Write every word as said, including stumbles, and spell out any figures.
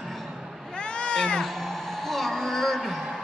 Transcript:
And hard.